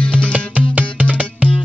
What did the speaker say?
(no speech)